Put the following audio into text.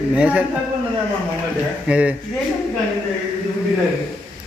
Mason. எது? இது என்ன? இது விட்டுக்கிறாரு.